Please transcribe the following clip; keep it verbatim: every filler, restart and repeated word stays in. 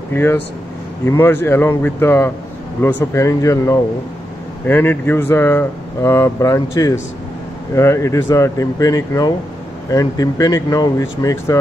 Nucleus emerge along with the glossopharyngeal nerve, and it gives the uh, branches. Uh, it is the tympanic nerve, and tympanic nerve which makes the